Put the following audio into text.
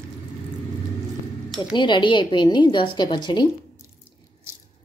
Chutney ready అయిపోయింది, దోసకాయ పచ్చడి.